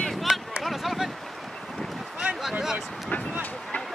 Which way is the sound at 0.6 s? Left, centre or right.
Centre.